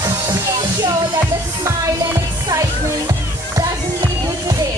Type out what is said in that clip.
We ensure that the smile and excitement doesn't leave you today.